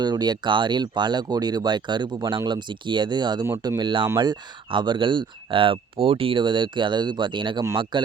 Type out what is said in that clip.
காரில் பல கோடி ரூபாய் கருப்பு பணங்களும் சிக்கியது. அது மட்டும் இல்லாமல் அவர்கள் போட்டியிடுவதற்கு, அதாவது பார்த்தீங்கன்னாக்கா மக்கள்.